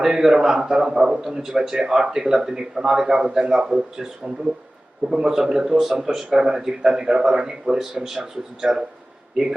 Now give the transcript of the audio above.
పదవీ విరమణ అనంతరం ప్రభుత్వం నుంచి వచ్చే ఆర్థిక లబ్ధిని ప్రణాళికాబద్ధంగా పొదుపు చేసుకుంటూ కుటుంబ సభ్యులతో సంతోషకరమైన జీవితాన్ని గడపాలని పోలీస్ కమిషనర్ సూచించారు. ఈ